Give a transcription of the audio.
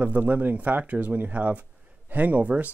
Of the limiting factors when you have hangovers.